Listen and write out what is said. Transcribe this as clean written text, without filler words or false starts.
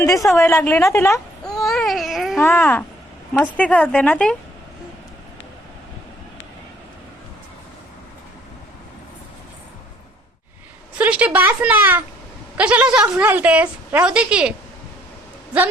ती सवय लागली ना तिला. हा, मस्ती करते ना ती. सृष्टी, बास ना, कशाला सॉक्स घालतेस? राहू दे की. जम.